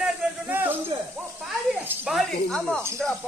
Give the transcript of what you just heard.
பாடி. ஆமா.